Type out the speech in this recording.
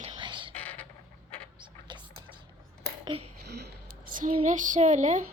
Var. Göstereyim. Sonra şöyle.